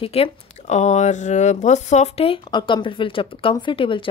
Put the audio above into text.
ठीक है। और बहुत सॉफ्ट है और कंफर्टेबल।